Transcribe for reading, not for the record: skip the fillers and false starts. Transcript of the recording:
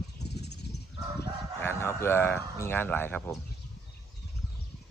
งานเขาเพื่อมีงานหลายครับผม